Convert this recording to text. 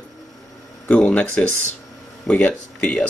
Google Nexus, we get the